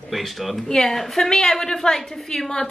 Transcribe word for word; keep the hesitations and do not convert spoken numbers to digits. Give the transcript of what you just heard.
Based on. Yeah, for me I would have liked a few more.